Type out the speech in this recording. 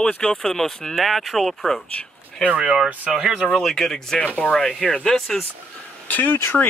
Always go for the most natural approach. Here we are. So here's a really good example right here. This is two trees.